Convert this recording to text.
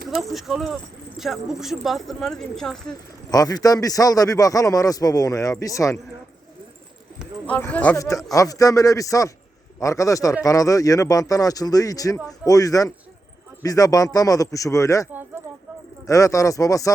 Arkada kuş kalıyor. Bu kuşu bastırmanız imkansız. Hafiften bir sal da bir bakalım Aras Baba ona ya. Bir saniye. Arkadaşlar Hafiften böyle bir sal. Arkadaşlar kanadı yeni banttan açıldığı için o yüzden biz de bantlamadık kuşu böyle. Fazla bantlamadık. Evet Aras Baba sal.